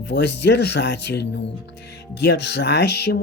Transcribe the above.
Воздержательну, держащему.